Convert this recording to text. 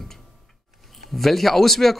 Welche Auswirkungen